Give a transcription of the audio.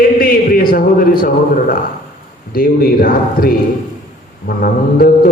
ఏంటి ప్రియ సహోదరి సహోదరుడా? దేవుడు ఈ రాత్రి మనందరితో.